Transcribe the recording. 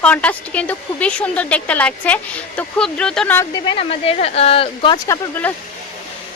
Contrast কিন্তু খুবই সুন্দর দেখতে লাগছে। তো খুব দ্রুত নক দেবেন আমাদের গজ কাপড়গুলো।